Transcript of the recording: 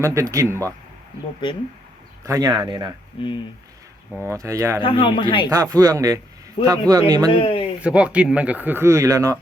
มันเป็นกลิ่นบ่ บ่เป็น ถ้าหญ้านี่นะ อ๋อ ถ้าหญ้า ถ้าเฮามาให้ ถ้าเฟืองเด้ ถ้าเฟืองนี่มัน เป็นเลย เฉพาะกลิ่นมันก็คืออยู่แล้วเนาะ